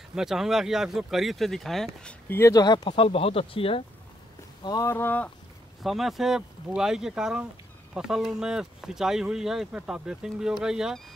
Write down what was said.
मैं चाहूँगा कि आप इसको करीब से दिखाएं कि ये जो है फसल बहुत अच्छी है और समय से बुआई के कारण फसल में सिंचाई हुई है, इसमें टॉप ड्रेसिंग भी हो गई है।